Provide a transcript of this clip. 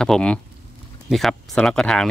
ครับผม นี่ครับสำหรับกระถาง